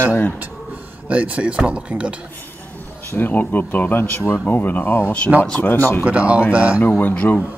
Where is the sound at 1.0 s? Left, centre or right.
Right.